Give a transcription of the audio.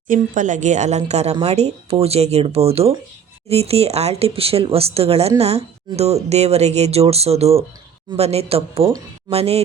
ಸಿಂಪಲಾಗಿ ಅಲಂಕಾರ ಮಾಡಿ ಪೂಜೆಗಿಡ್ಬೋದು. ಈ ರೀತಿ ಆರ್ಟಿಫಿಷಿಯಲ್ ವಸ್ತುಗಳನ್ನು ಒಂದು ದೇವರಿಗೆ ಜೋಡಿಸೋದು ತುಂಬಾ ತಪ್ಪು. ಮನೆ.